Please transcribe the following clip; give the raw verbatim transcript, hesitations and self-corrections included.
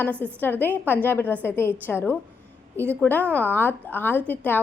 తన సిస్టర్ది పంజాబీ డ్రెస్ అయితే ఇచ్చారు. ఇది కూడా ఆల్తి.